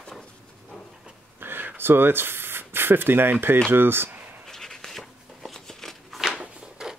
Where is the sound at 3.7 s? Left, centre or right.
Right.